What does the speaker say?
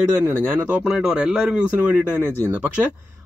തന്നെയാണ്. ഞാനത് ഓപ്പണായിട്ട് പറയാം, എല്ലാവരും വ്യൂസിന് വേണ്ടിയിട്ട് തന്നെയാണ് ചെയ്യുന്നത്. പക്ഷേ